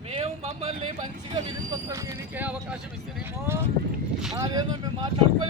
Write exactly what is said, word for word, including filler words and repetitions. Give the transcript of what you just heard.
మేము మమ్మల్ని మంచిగా వినతిపత్రం ఎన్నికే అవకాశం ఇస్తేనేమో మాదేదో మేము మాట్లాడుకొని.